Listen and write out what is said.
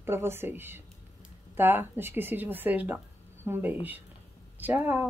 Pra vocês, tá? Não esqueci de vocês, não. Um beijo. Tchau!